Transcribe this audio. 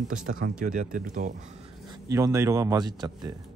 とした環境でやってるといろんな色が混じっちゃって。